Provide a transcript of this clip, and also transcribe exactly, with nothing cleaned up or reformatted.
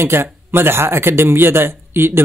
Madaxa akademiyada E.